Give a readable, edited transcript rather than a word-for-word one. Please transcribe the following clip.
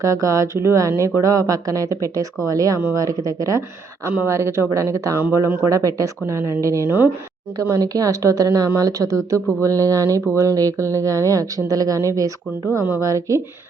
గాజులు అన్నీ కూడా పక్కన అయితే పెట్టేసుకోవాలి అమ్మవారికి దగ్గర. అమ్మవారికి చూపడానికి తాంబూలం కూడా పెట్టేసుకున్నానండి నేను. ఇంకా మనకి అష్టోత్తర నామాలు చదువుతూ పువ్వుల్ని కానీ, పువ్వుల రేకుల్ని కానీ, అక్షింతలు కానీ వేసుకుంటూ అమ్మవారికి.